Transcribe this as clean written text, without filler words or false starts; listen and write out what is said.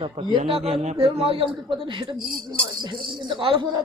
ඒ ආකාරයෙන් දේව මාළිගා මුදුන්පත් හෙට කාලහෝරා.